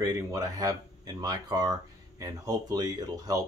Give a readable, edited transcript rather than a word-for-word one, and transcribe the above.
What I have in my car, and hopefully it'll help.